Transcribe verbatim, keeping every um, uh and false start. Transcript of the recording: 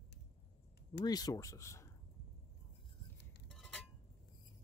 Resources.